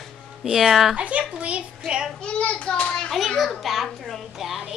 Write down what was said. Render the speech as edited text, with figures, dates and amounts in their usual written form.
Yeah. I can't believe Grandma. I need to go to the bathroom, Daddy.